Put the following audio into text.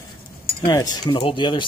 All right, I'm gonna hold the other